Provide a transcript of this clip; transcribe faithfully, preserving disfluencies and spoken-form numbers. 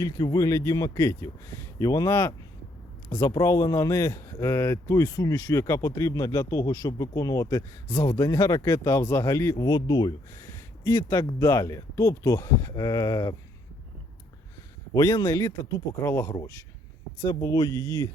Тільки в вигляді макетів. І вона заправлена не е, тою сумішю, яка потрібна для того, щоб виконувати завдання ракети, а взагалі водою. І так далі. Тобто е, воєнна еліта тупо крала гроші. Це було її.